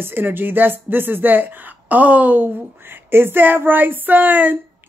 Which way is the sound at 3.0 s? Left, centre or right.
Right.